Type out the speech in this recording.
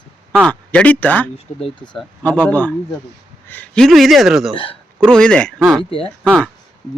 ಹಾಂ, ಜಡಿತ್ತಾ? ಇಷ್ಟದೈತು ಸರ್. ಅಬ್ಬಬ್ಬಾ. ಈಜದು. ಈಗಲೂ ಇದೆ ಅದರದ್ದು ಕುರು ಇದೆ. ಹಾಂ. ಐತೆ. ಹಾಂ.